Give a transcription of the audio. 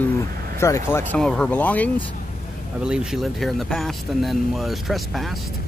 Try to collect some of her belongings. I believe she lived here in the past and then was trespassed.